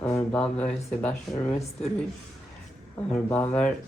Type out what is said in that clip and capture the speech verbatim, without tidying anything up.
আমার বাবা হয়েছে বাসার মিস্ত্রি। আমার বাবার।